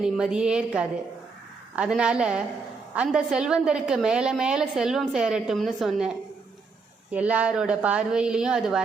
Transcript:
நிம்மதியே இருக்காது. அதனால அந்த செல்வந்தருக்கு மேலே மேலே செல்வம் சேரட்டும்னு சொன்னேன். எல்லாரோட பார்வையிலையும் அது.